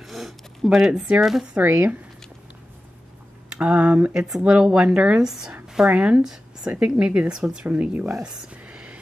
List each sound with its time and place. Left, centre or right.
0.0 s a sound: centre
0.7 s speech: centre
1.6 s speech: right
3.4 s speech: centre
6.2 s speech: centre
7.6 s speech: right
8.6 s whispering: right